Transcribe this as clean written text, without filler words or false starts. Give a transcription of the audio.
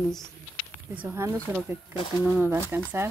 Deshojando, solo que creo que no nos va a alcanzar.